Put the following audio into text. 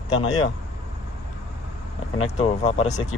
Aí, ó. Conectou, vai aparecer aqui.